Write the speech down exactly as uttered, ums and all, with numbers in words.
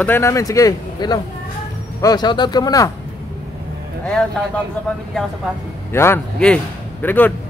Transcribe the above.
Bantayan namin, sige. Okay lang. Oh, shout out ka muna. Ayun, shoutout sa pamilya ko sa Pasig. Yan, sige. Very good.